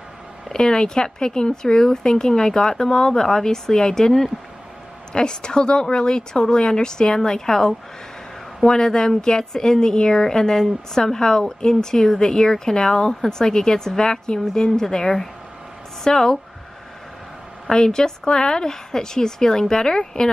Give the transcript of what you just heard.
And I kept picking through thinking I got them all, but obviously I didn't. I still don't really totally understand like how one of them gets in the ear and then somehow into the ear canal. It's like it gets vacuumed into there. So I am just glad that she's feeling better, and